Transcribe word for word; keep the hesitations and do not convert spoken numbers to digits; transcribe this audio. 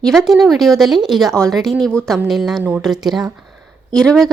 ಇವತ್ತಿನ ವಿಡಿಯೋದಲ್ಲಿ ಈಗ ಆಲ್ರೆಡಿ ನೀವು ತಮ್ನೇಲ್ನ ನೋಡಿರ್ತೀರ, ಇರುವೆಗಳು.